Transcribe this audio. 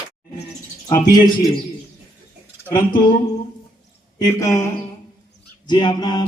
આપીએ છીએ, પરંતુ એક જે આપણા.